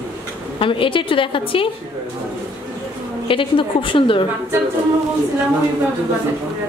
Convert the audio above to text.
আমি এটা একটু দেখাচ্ছি, এটা কিন্তু খুব সুন্দর।